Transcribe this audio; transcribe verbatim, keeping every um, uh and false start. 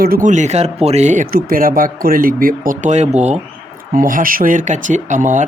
এতটুকু লেখার পরে একটু প্যারাবাগ করে লিখবে, অতএব মহাশয়ের কাছে আমার।